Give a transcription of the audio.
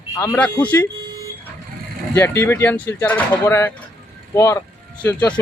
আমরা খুশি যে টিভিটেন শিলচরের খবরের পর শিলচর।